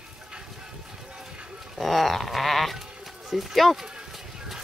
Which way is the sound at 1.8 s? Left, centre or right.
Centre.